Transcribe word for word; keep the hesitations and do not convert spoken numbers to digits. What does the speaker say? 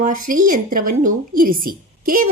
ಶ್ರೀಯಂತ್ರವನ್ನು ಇರಿಸಿ. ಕೇವಲ.